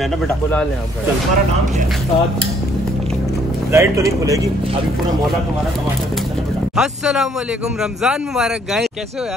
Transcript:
ना बेटा, बुला लें आप। तुम्हारा नाम क्या है? लाइट तो नहीं खुलेगी अभी, पूरा मोहल्ला तुम्हारा तमाशा देखता है ना बेटा। अस्सलाम वालेकुम, रमजान मुबारक गाइस। कैसे हो यार?